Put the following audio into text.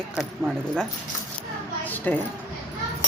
Cut ಮಾಡಿಬಿಡ ಅಷ್ಟೇ.